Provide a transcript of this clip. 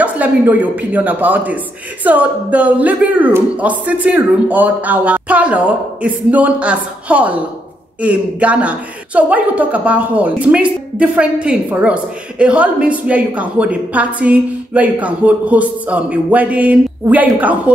Just let me know your opinion about this. So the living room or sitting room or our parlor is known as hall in Ghana. So when you talk about hall, it means different thing for us. A hall means where you can hold a party, where you can host a wedding, where you can host